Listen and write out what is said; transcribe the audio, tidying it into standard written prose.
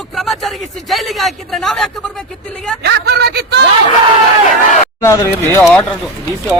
ಕ್ರಮ ಜರುಗಿಸಿ ಜೈಲಿಗೆ ಹಾಕಿದ್ರೆ ನಾವ್ ಯಾಕೆ ಬರ್ಬೇಕಿತ್ತು ಇಲ್ಲಿಗೆ? ಯಾಕೆ ಬರ್ಬೇಕಿತ್ತು? ಏನಾದ್ರೂ ಇರಲಿ, ಆರ್ಡರ್ DC.